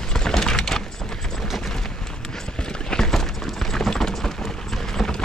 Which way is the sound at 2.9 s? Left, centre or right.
Centre.